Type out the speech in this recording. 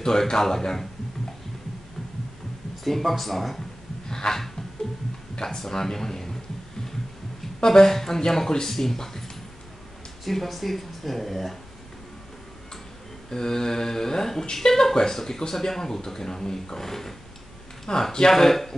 Dottore Callaghan. Stimpaks no, eh? Ah, cazzo, non abbiamo niente. Vabbè, andiamo con gli Stimpak. Stimpak, Stimpak. Uccidendo questo, che cosa abbiamo avuto che non mi ricordo? Ah, chiave.